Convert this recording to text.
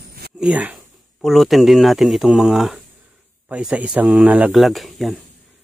Yan. Pulutin din natin itong mga paisa-isang nalaglag. Yan.